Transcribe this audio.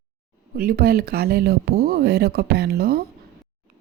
ఉల్లిపాయలు కాలేలోపు వేరొక ప్యాన్లో.